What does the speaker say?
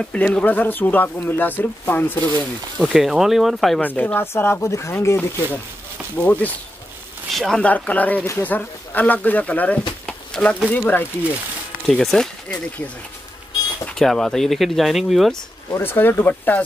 Plane कपड़ा sir suit आपको मिल रहा है सिर्फ 500 रुपये में। Okay, only 1500। इसके बाद सर आपको दिखाएंगे, ये देखिए सर बहुत ही शानदार कलर है। देखिए सर अलग सा कलर है, अलग सी वैरायटी है। ठीक है सर। ये देखिए सर क्या बात है, ये देखिए डिजाइनिंग व्यूअर्स। और इसका जो दुपट्टा है।